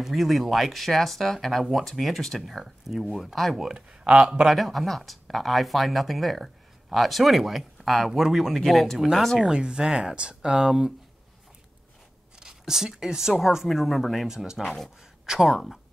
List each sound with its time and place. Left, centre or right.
0.0 s speech: centre
3.7 s speech: right
4.5 s speech: centre
9.4 s speech: centre
12.4 s speech: centre
14.2 s speech: centre